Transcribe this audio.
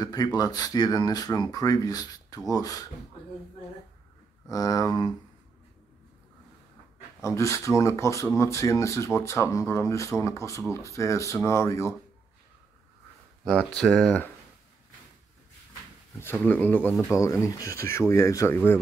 The people that stayed in this room previous to us, I'm just throwing a possible, I'm not saying this is what's happened, but I'm just throwing a possible scenario that, let's have a little look on the balcony just to show you exactly where.